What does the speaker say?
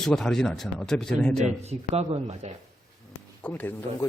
수가 다르진 않잖아. 어차피 쟤는 했잖아. 네, 직각은 맞아요. 그럼 되는 거지.